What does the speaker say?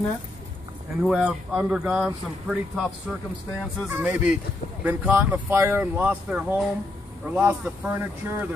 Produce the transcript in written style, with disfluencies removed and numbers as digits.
And who have undergone some pretty tough circumstances and maybe been caught in a fire and lost their home or lost the furniture, their